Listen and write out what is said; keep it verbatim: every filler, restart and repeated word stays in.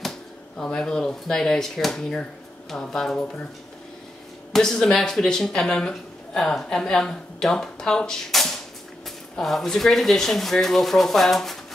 Um, I have a little Nite Ize carabiner uh, bottle opener. This is the Maxpedition M M, uh, M M dump pouch. Uh, it was a great addition, very low profile.